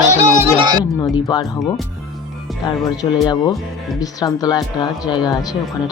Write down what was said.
একটা নদী আছে, নদী পার হব, তারপরে চলে যাব বিশ্রামতলা একটা জায়গা আছে, ওখানে।